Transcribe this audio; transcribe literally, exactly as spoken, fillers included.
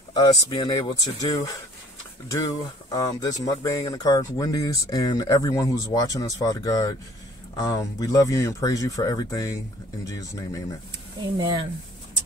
Us being able to do do um, this mukbang in the car for Wendy's, and everyone who's watching us, Father God. Um, we love you and praise you for everything. In Jesus' name, amen. Amen.